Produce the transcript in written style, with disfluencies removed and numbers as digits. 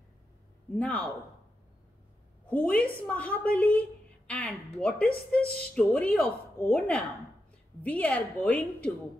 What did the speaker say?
Now, who is Mahabali and what is the story of Onam? We are going to